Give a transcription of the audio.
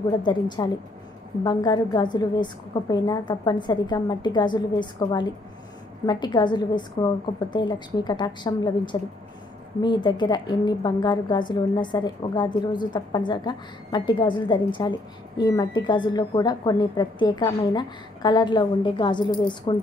కూడా ధరించాలి. బంగారు గాజులు వేసుకోకపోయినా తప్పనిసరిగా మట్టి గాజులు వేసుకోవాలి. మట్టి గాజులు వేసుకోకపోతే లక్ష్మీ కటాక్షం లభించదు. మీ దగ్గర ఎన్ని బంగారు గాజులు ఉన్నా సరే ఉగాది రోజు తప్పనిసరిగా మట్టి గాజులు ధరించాలి. ఈ మట్టి గాజుల్లో కూడా కొన్ని ప్రత్యేకమైన కలర్లో ఉండే గాజులు వేసుకుంటే.